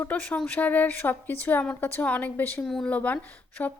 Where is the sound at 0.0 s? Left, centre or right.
Left.